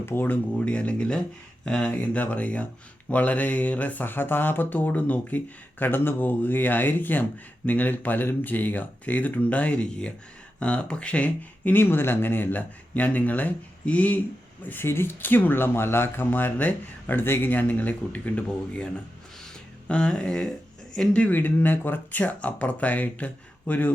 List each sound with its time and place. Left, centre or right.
0.0 s speech: left
0.6 s speech: centre
19.9 s speech: centre